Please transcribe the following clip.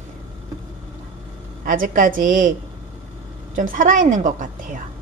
아직까지 좀 살아있는 것 같아요.